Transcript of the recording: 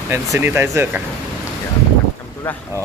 Hand sanitizer kah? Ya, macam-macam itulah.